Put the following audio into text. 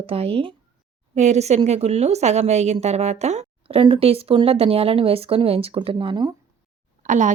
వేరుశనగ గుళ్ళు సగం వేగిన తర్వాత 2 టీ స్పూన్ల ధనియాలను వేసుకొని వేయించుకుంటున్నాను. అలాగే.